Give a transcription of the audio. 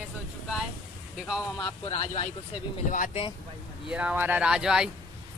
हो चुका है। दिखाओ, हम आपको राज भाई को से भी मिलवाते हैं। ये रहा हमारा राज भाई।